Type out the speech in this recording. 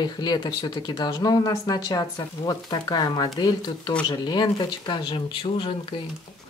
Их лето все-таки должно у нас начаться. Вот такая модель. Тут тоже ленточка с жемчужинкой.